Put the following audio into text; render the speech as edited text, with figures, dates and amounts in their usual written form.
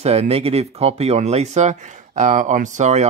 A negative copy on Lisa. I'm sorry.